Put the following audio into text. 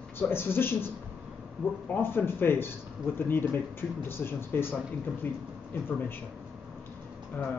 So as physicians, we're often faced with the need to make treatment decisions based on incomplete information.